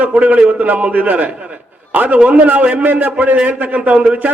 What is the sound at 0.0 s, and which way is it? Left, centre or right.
A man's voice, right.